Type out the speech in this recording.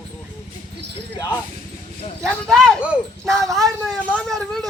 இருக்குதா? ஏன்டா, நான் வாழ்ந்த என் மாமியார் வீடு.